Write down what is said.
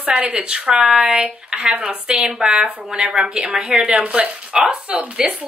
Excited to try. I have it on standby for whenever I'm getting my hair done. But also this